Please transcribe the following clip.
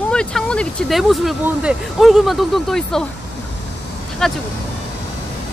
건물 창문에 비친 내 모습을 보는데 얼굴만 동동 떠 있어. 타가지고.